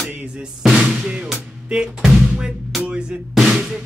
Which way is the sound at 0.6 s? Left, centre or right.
Centre.